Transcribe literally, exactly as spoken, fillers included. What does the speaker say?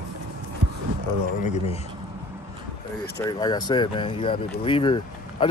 Hold on, let me get me, let me get straight. Like I said, man, you gotta be a believer. I